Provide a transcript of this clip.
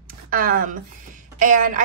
And I